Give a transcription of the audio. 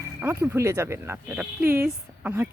আমাকে ভুলে যাবেন না আপনারা, প্লিজ আমাকে।